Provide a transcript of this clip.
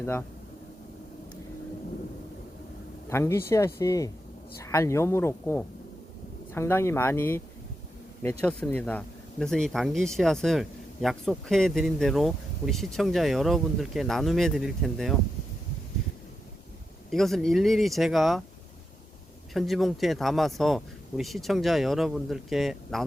당귀 씨앗이 잘 여물었고 상당히 많이 맺혔습니다. 그래서 이 당귀 씨앗을 약속해 드린 대로 우리 시청자 여러분들께 나눔해 드릴 텐데요. 이것을 일일이 제가 편지봉투에 담아서 우리 시청자 여러분들께